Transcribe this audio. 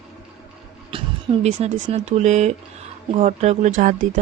বিছনা টিছনা তুলে ঘরটাগুলো ঝাড় দিতে।